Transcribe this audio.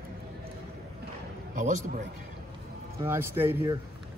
How was the break? I stayed here.